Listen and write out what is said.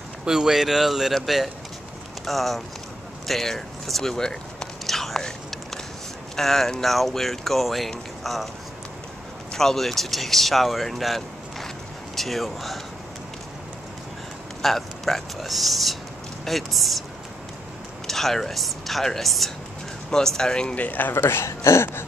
We waited a little bit there because we were tired, and now we're going probably to take a shower and then to have breakfast. It's tireless, most tiring day ever.